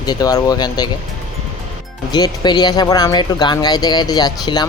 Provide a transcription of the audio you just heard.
যেতে পারবো এখান থেকে। গেট পেরিয়ে আসার পর আমরা একটু গান গাইতে গাইতে যাচ্ছিলাম।